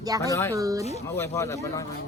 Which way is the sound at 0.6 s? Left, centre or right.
Centre.